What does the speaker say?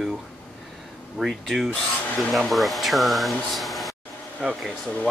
Reduce the number of turns. Okay, so the